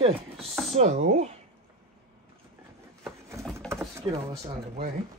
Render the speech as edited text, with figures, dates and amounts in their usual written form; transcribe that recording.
Okay, so let's get all this out of the way.